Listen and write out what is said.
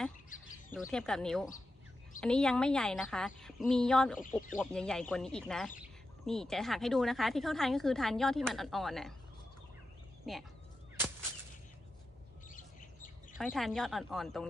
ดูเทียบกับนิ้ว อันนี้ยังไม่ใหญ่นะคะ มียอดอวบๆใหญ่ๆกว่านี้อีกนะ นี่จะหักให้ดูนะคะ ที่เขาทานก็คือทานยอดที่มันอ่อนๆน่ะ เนี่ย ค่อยทานยอดอ่อนๆตรง